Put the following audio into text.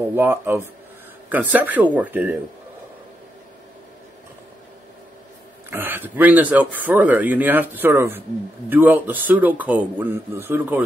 A lot of conceptual work to do. To bring this out further, you have to sort of do out the pseudocode. When the pseudocode